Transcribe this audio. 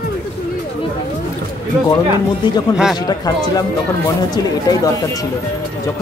গরমের মধ্যেই যখন লস্যিটা খাচ্ছিলাম তখন মনে হচ্ছিল এটাই দরকার ছিল। যখন।